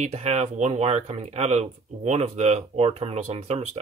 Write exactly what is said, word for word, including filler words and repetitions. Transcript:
Need to have one wire coming out of one of the O R terminals on the thermostat.